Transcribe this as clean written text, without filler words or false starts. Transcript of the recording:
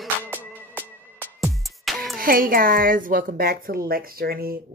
Hey guys, welcome back to Lex Journey.